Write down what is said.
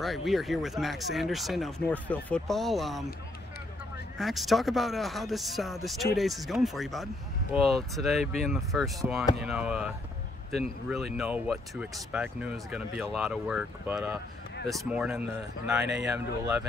Right, we are here with Max Anderson of Northville Football. Max, talk about how this 2-a-days is going for you, bud. Well, today being the first one, you know, didn't really know what to expect. Knew it was going to be a lot of work, but this morning, the 9 a.m. to 11